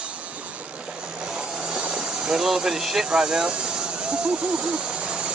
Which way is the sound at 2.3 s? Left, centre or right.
Centre.